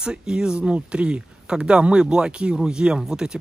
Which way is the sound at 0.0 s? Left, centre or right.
Centre.